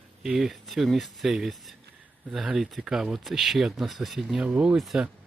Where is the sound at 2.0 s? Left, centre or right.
Right.